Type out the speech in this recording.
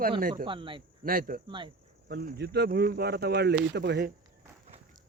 पान नाही तर. पान नाहीत. नाही तर. नाही. पण जिथं भूमी आता वाढले, इथं बघा हे.